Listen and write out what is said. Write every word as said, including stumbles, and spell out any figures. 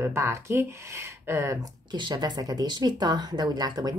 bárki. Kisebb veszekedés, vita, de úgy látom, hogy